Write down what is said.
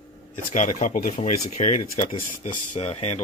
It's got a couple different ways to carry it. It's got this handle.